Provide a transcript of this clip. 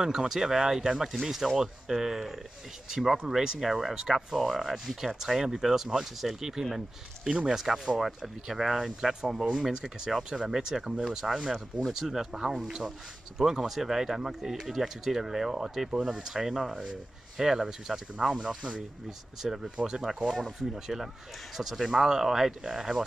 Kommer til at være i Danmark det meste af året. Team Rockwool Racing er jo skabt for, at vi kan træne og blive bedre som hold til SailGP, men endnu mere skabt for, at vi kan være en platform, hvor unge mennesker kan se op til at være med til at komme med ud og sejle med os og bruge noget tid med os på havnen. Så båden kommer til at være i Danmark i de aktiviteter, vi laver, og det er både når vi træner her, eller hvis vi tager til København, men også når vi prøver at sætte en rekord rundt om Fyn og Sjælland. Så det er meget at have vores